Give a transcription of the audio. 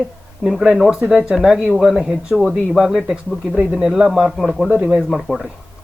ನಿಮ್ಮ ಕಡೆ ನೋಟ್ಸ್ ಇದ್ರೆ ಚೆನ್ನಾಗಿ ಇವುಗಳನ್ನು ಹೆಚ್ಚು ಓದಿ. ಇವಾಗಲೇ ಟೆಕ್ಸ್ಟ್ ಬುಕ್ ಇದ್ದರೆ ಇದನ್ನೆಲ್ಲ ಮಾರ್ಕ್ ಮಾಡಿಕೊಂಡು ರಿವೈಸ್ ಮಾಡಿಕೊಡ್ರಿ.